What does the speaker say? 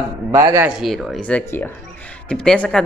Bagageiro, ó, isso aqui, ó. Tipo, tem essa cadeira.